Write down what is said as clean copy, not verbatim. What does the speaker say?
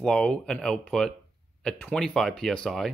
Flow and output at 25 psi.